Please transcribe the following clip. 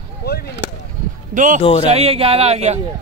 दो सही है, 11 आ गया।